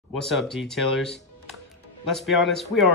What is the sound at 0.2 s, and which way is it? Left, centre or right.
Speech, centre.